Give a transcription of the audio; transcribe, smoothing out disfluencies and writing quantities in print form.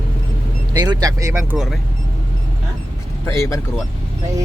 เองรู้จักพระเอกบ้านกรวดไหม ฮะ พระเอกบ้านกรวด พระเ